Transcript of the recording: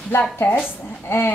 Blood test.